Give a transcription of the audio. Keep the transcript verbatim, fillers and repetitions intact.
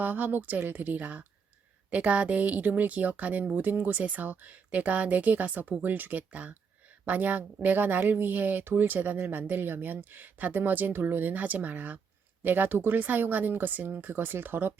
화목제를 드리라. 내가 내 이름을 기억하는 모든 곳에서 내가 네게 가서 복을 주겠다. 만약 네가 나를 위해 돌 제단을 만들려면 다듬어진 돌로는 하지 마라. 네가 도구를 사용하는 것은 그것을 더럽.